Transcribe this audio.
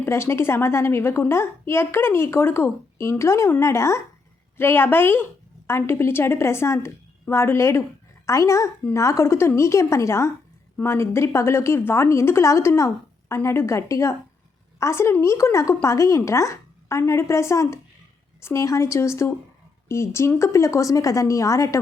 ప్రశ్నకి సమాధానం ఇవ్వకుండా, ఎక్కడ నీ కొడుకు? ఇంట్లోనే ఉన్నాడా? రే అబ్బాయి అంటూ పిలిచాడు ప్రశాంత్. వాడు లేడు. అయినా నా కొడుకుతో నీకేం పనిరా? మా నిద్దరి పగలోకి వాడిని ఎందుకు లాగుతున్నావు అన్నాడు గట్టిగా. అసలు నీకు నాకు పగ ఏంట్రా అన్నాడు ప్రశాంత్ స్నేహాన్ని చూస్తూ. ఈ జింక పిల్ల కోసమే కదా నీ ఆరాటం.